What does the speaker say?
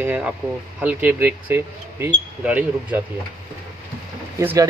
हैं, आपको हल्के ब्रेक से भी गाड़ी रुक जाती है। इस गाड़ी।